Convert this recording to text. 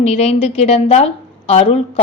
நிறைந்து கிடந்தாள். அருள்.